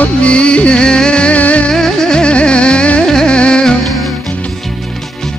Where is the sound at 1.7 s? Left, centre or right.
Centre.